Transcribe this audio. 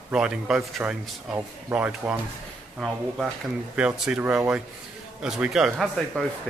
riding both trains. I'll ride one and I'll walk back and be able to see the railway as we go. Had they both